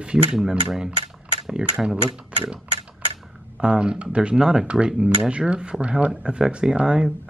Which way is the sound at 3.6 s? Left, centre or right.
Right.